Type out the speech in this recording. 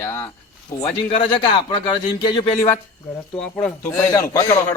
ભુવાજી કરે છે કે આપણે કરે છે એમ કેજો પેલી વાત. ગરજ તો આપણે. તો પૈસા ઉભા કરો.